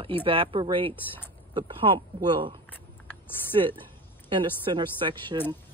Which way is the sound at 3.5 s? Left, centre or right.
Centre.